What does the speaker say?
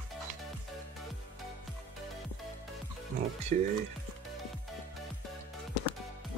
Okay.